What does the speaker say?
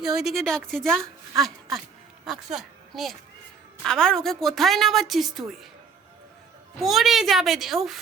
ওইদিকে ডাকছে, যা আয় আয় বাক্স আয়, নিয়ে। আবার ওকে কোথায় নামাচ্ছিস তুই? পড়ে যাবে। উফ।